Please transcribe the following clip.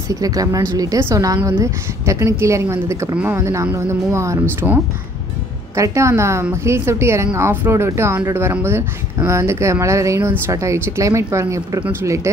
சீக்கிரம் கிளம்பலான்னு சொல்லிட்டு. ஸோ நாங்கள் வந்து டக்குன்னு கீழே இறங்கி வந்ததுக்கப்புறமா வந்து நாங்களும் வந்து மூவ் ஆக ஆரம்பிச்சிட்டோம். கரெக்டாக அந்த ஹில்ஸ் விட்டு இறங்கி ஆஃப் ரோடு விட்டு ஆன் ரோடு வரும்போது வந்து மழை ரெயின் வந்து ஸ்டார்ட் ஆகிடுச்சு. கிளைமேட் பாருங்கள் எப்படி இருக்குன்னு சொல்லிட்டு.